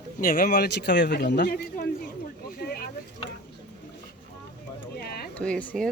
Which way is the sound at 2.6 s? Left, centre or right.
Left.